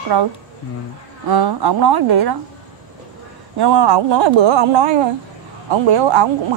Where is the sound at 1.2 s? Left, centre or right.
Right.